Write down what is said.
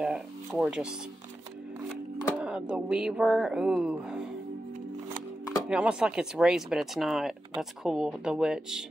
That gorgeous. The Weaver. Ooh. You know, almost like it's raised, but it's not. That's cool. The Witch.